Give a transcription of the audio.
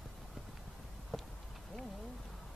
Угу.